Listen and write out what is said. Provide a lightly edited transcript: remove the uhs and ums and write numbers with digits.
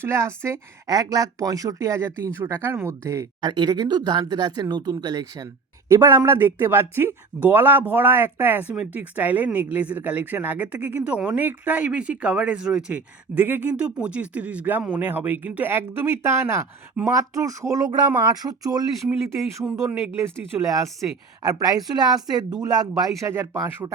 চলে আসছে 1,65,300 টাকার মধ্যে। আর এটা কিন্তু ধনতেরাসের নতুন কালেকশন। এবার আমরা দেখতে পাচ্ছি গলা ভরা একটা অ্যাসিমেট্রিক স্টাইলের নেকলেসের কালেকশন। আগের থেকে কিন্তু অনেকটাই বেশি কাভারেজ রয়েছে, দেখে কিন্তু 25-30 গ্রাম মনে হবেই, কিন্তু একদমই তা না। মাত্র 16 গ্রাম 840 মিলিতে এই সুন্দর নেকলেসটি চলে আসছে। আর প্রাইস চলে আসছে 2,22,500।